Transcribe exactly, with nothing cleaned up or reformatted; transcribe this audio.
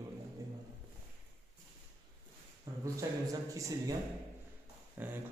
Mana burchagimiz ham kesilgan.